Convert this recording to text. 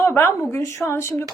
Ama ben bugün şu an şimdi